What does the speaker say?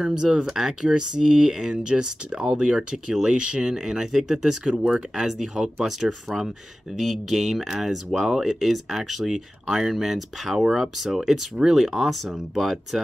Terms of accuracy and just all the articulation, and I think that this could work as the Hulkbuster from the game as well. It is actually Iron Man's power-up, so it's really awesome. But